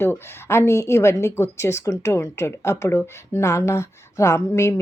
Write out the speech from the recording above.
అని ఇవన్నీ గుర్తు చేసుకుంటూ ఉంటాడు. అప్పుడు నాన్న రామ్ మీ.